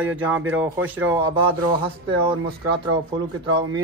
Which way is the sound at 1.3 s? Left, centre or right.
Centre.